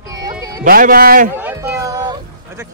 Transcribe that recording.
Bye bye. अच्छा।